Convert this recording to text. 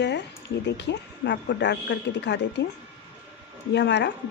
है। ये देखिए, मैं आपको डार्क करके दिखा देती हूँ। ये हमारा।